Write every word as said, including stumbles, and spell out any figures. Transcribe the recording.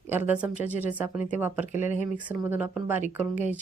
अर्धा चमचा जिरेचा आपण इथे वापर केलेला आहे. हे मिक्सरमधून आपण बारीक करून घ्यायचे.